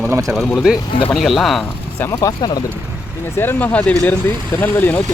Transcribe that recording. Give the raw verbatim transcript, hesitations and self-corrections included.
முதலமைச்சர் வரும்பொழுது இந்த பணிகள்லாம் செம ஃபாஸ்ட்டாக நடந்திருக்கு. நீங்கள் சேரன் மகாதேவியிலிருந்து திருநெல்வேலியை நோக்கி.